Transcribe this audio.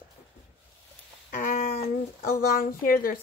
And along here, there's